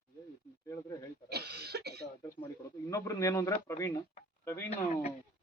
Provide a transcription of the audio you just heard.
ಇದೆ. ಇದನ್ನ ಕೇಳಿದ್ರೆ ಹೇಳ್ತಾರೆ, ಆಯ್ತಾ? ಅಡ್ರೆಸ್ ಮಾಡಿ ಕೊಡೋದು. ಇನ್ನೊಬ್ರದ್ದು ಏನು ಅಂದರೆ ಪ್ರವೀಣ್. ಪ್ರವೀಣ್.